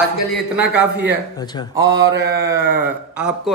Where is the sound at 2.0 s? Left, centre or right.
Right.